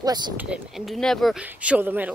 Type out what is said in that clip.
Listen to them and never show the middle.